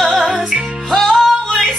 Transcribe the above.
Always.